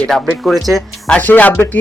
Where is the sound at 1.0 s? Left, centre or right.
Left.